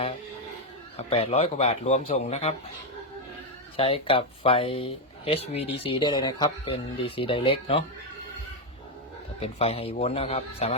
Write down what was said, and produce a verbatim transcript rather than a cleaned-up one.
แปดร้อยกว่าบาทรวมส่งนะครับ ใช้กับไฟ HVDC ได้เลยนะครับ เป็น DC Direct เนาะ ถ้าเป็นไฟไฮโวลต์นะครับสามารถ